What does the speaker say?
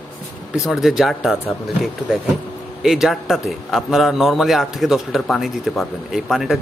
পিছনের যে জারটা আছে আপনাদেরকে একটু দেখাই, এই জারটাতে আপনারা নর্মালি 8 থেকে 10 লিটার পানি দিতে পারবেন। এই পানিটা।